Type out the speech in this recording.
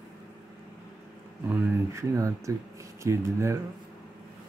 Onun için artık kediler.